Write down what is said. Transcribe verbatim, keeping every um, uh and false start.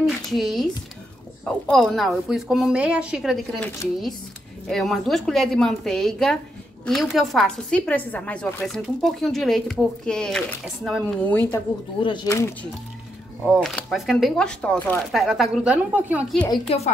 Cheese. Oh, oh, não, eu pus como meia xícara de creme cheese, é, umas duas colheres de manteiga. E o que eu faço? Se precisar mais, eu acrescento um pouquinho de leite, porque senão é muita gordura, gente. Ó, vai ficando bem gostosa, ó. Tá, ela tá grudando um pouquinho aqui, aí o que eu faço?